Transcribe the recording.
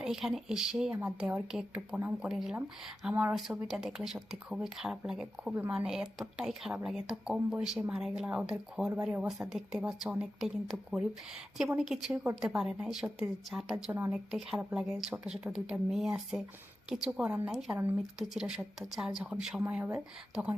এখানে এসেই আমার দেওরকে একটু প্রণাম করে নিলাম। আমার ছবিটা দেখলে সত্যি খুবই খারাপ লাগে, খুবই মানে এতটাই খারাপ লাগে, এত কম বয়সে মারা গেল। ওদের ঘর বাড়ির অবস্থা দেখতে পাচ্ছ, অনেকটাই কিন্তু গরিব, জীবনে কিছুই করতে পারে নাই। সত্যি যাটার জন্য অনেকটাই খারাপ লাগে। ছোট ছোট দুইটা মেয়ে আছে, কিছু করার নাই, কারণ মৃত্যু চিরসত্য, যার যখন সময় হবে তখন।